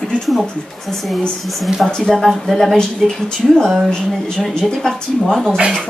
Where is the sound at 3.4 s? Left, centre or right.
Centre.